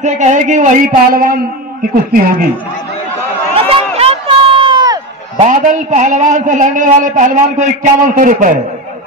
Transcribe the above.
से कहेगी वही पहलवान की कुश्ती होगी। बादल पहलवान से लड़ने वाले पहलवान को 5100 रुपए।